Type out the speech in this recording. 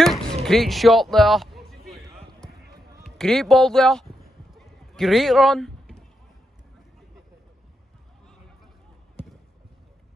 Great shot there. Great ball there. Great run.